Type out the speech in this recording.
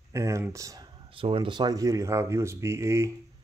And so in the side here you have USB-A.